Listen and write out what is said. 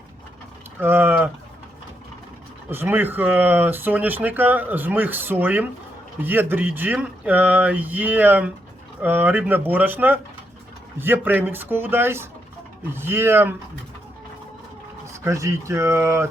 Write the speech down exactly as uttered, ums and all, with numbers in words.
Е, жмих е, соняшника, жмих сої, є дріжджі, е, є е, рибне борошно, є премікс Коудайс, є, скажіть, е,